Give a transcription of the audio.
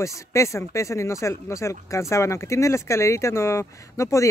Pues pesan, pesan y no se alcanzaban. Aunque tiene la escalerita, no podía.